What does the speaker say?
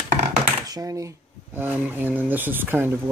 Shiny. And then this is kind of